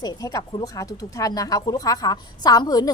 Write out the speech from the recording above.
เศษให้กับคุณลูกค้าทุกๆท่านนะคะ คุณลูกค้าคะ3ผืน